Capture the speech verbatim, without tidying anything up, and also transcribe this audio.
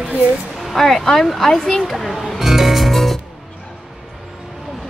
Here. All right, I'm, I think.